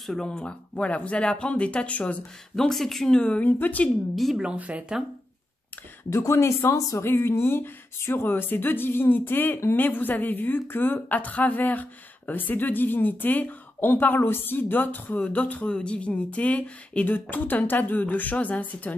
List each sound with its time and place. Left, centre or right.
0.0 s speech: centre
2.5 s speech: centre; by 3.9 s left
4.1 s speech: centre
4.4 s speech: centre
6.0 s speech: left